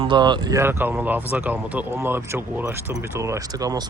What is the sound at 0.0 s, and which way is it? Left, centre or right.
Speech, centre.